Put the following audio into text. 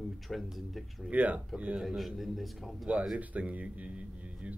Trends in dictionary publication in this context. Well, it's interesting you use